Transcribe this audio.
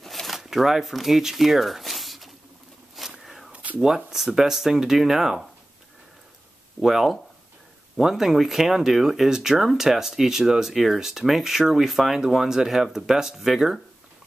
Derived from each ear. What's the best thing to do now? Well, one thing we can do is germ test each of those ears to make sure we find the ones that have the best vigor.